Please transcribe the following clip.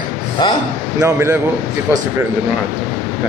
Ah? No, mi levo, ti posso prendere un attimo.